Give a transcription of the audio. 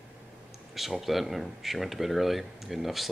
Just hope that she went to bed early, get enough sleep.